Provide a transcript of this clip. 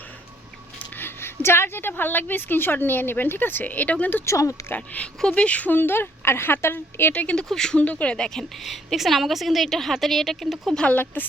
যার যেটা ভালো লাগবে স্ক্রিনশট নিয়ে নেবেন, ঠিক আছে? এটাও কিন্তু চমৎকার, খুবই সুন্দর। আর হাতার এটা কিন্তু খুব সুন্দর করে দেখেন, দেখছেন? আমার কাছে কিন্তু এটা হাতের এটা কিন্তু খুব ভালো লাগতেছে।